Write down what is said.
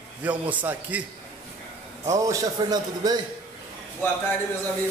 Vim almoçar aqui. Ô, chefe Fernando, tudo bem? Boa tarde, meus amigos.